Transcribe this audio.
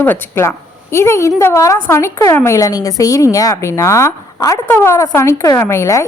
வச்சுக்கலாம். இதை இந்த வாரம் சனிக்கிழமையில நீங்கள் செய்கிறீங்க அப்படின்னா அடுத்த வாரம் சனிக்கிழமையில